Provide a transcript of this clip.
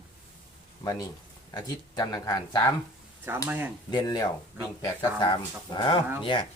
บัดนี้อาทิตย์จันทร์อังคาร3 สามมาแห้ง เด่นแล้ววิ่ง8กับ3 ครับผม เอาเนี่ย